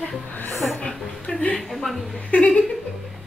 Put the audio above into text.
Emang iya.